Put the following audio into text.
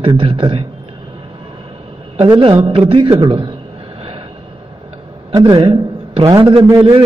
ಅಂತ ಹೇಳ್ತಾರೆ. ಅದೆಲ್ಲ ಪ್ರತೀಕಗಳು. ಅಂದರೆ ಪ್ರಾಣದ ಮೇಲೆ.